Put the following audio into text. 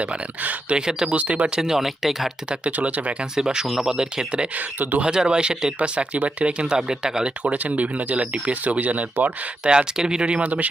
পারেন। তো এক্ষেত্রে বুঝতেই পারছেন যে অনেকটাই ঘাটতি থাকতে চলেছে ভ্যাকান্সি বা শূন্যপদের ক্ষেত্রে। তো 2022-এর টেট পাস চাকরি প্রার্থীরা কিন্তু আপডেটটা কালেক্ট করেছেন বিভিন্ন জেলার ডিপিএসসি অভিযানের পর। তাই আজকের ভিডিওটির মাধ্যমে।